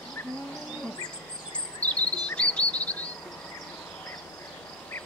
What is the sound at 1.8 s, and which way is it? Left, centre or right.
Cricket, centre.